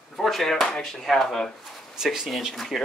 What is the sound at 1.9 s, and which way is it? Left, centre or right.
Speech, centre.